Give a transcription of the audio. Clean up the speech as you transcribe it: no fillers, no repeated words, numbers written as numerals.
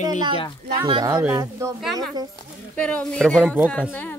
Mira, ve. Dos veces. Pero fueron pocas.